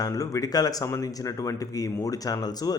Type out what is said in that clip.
విడికాలకు సంబంధించినటువంటి ఈ 3 ఛానల్స్.